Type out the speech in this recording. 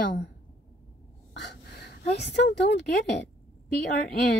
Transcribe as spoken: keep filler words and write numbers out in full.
I still don't get it. P R N.